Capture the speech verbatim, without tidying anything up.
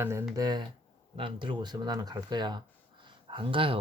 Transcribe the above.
낸데 난 들고 있으면 나는 갈 거야. 안 가요.